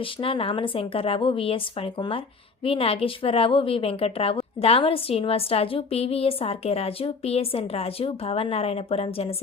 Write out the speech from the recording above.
Krishna, Namana Shankarrao, VS Phanikumar, V Nageswararao, V Venkatrao, Damara Srinivasaraju, PVS RK Raju, PSN Raju, Bhavannarayanapuram.